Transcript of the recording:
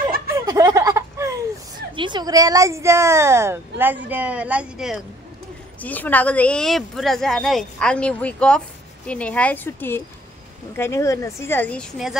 जि सुग्राया लाजिदों लाजिदों लाजिदों। जि सुनांगौ जि बुरजा जोंहा नै आंनि उइक अफ दिनैहाय सुटि, ओंखायनो होनोसै जोंहा जि सुनाया।